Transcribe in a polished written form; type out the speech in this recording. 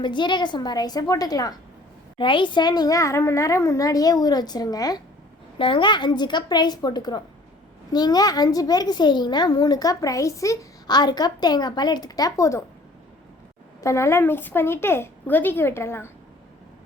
நம்ம ஜீரக சம்பா ரைஸை போட்டுக்கலாம். ரைஸை நீங்கள் அரை மணி நேரம் முன்னாடியே ஊற வச்சுருங்க. நாங்கள் 5 கப் ரைஸ் போட்டுக்கிறோம். நீங்கள் 5 பேருக்கு செய்கிறீங்கன்னா 3 cup rice, 6 cup தேங்காய் பால் எடுத்துக்கிட்டால் போதும். இப்போ நல்லா மிக்ஸ் பண்ணிவிட்டு கொதிக்க விட்டுறலாம்.